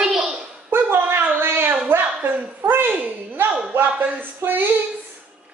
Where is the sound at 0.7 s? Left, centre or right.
Right.